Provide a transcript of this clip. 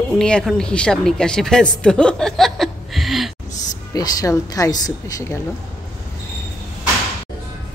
উনি এখন হিসাব নিকাশে ব্যস্ত। Special Thai soup এসে গেল।